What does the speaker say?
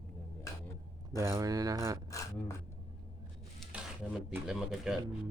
แหลวนี้นะฮะ ถ้ามันติดแล้วมันก็จะ